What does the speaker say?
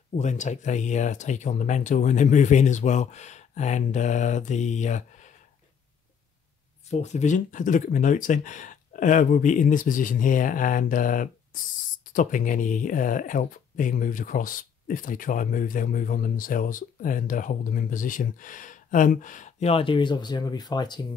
Will then take on the mantle and then move in as well. And the 4th Division, I had to look at my notes then, will be in this position here and stopping any help being moved across. If they try and move, they'll move on themselves and hold them in position. The idea is obviously I'm going to be fighting.